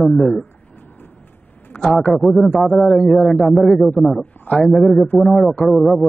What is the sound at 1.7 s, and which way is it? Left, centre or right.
A man's voice, centre.